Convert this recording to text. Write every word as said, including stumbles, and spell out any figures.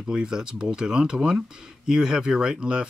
I believe that's bolted onto one. You have your right and left.